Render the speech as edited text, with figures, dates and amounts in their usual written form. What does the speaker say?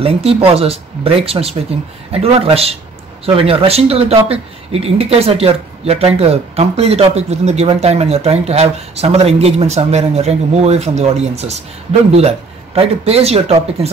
Lengthy pauses, breaks when speaking, and do not rush. So when you're rushing through the topic, it indicates that you're trying to complete the topic within the given time and you're trying to have some other engagement somewhere and you're trying to move away from the audiences. Don't do that. Try to pace your topic in